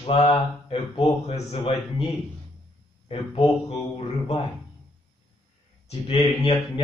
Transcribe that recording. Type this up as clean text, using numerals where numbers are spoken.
Шла эпоха заводней, эпоха урывай. Теперь нет.